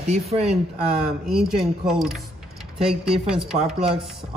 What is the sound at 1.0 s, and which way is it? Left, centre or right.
Speech, centre.